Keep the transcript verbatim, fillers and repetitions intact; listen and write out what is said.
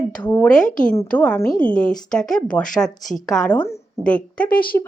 ধরে কিন্তু আমি লেসটাকে বসাচ্ছি, কারণ দেখতে বেশি।